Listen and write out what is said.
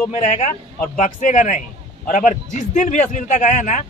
में रहेगा और बक्सेगा नहीं। और अगर जिस दिन भी अश्लीलता गाया ना।